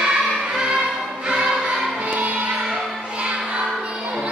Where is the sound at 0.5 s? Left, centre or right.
Centre.